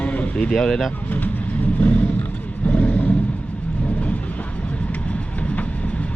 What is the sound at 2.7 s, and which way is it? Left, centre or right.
Vehicle, left.